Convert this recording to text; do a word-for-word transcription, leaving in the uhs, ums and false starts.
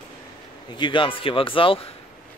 Гигантский вокзал.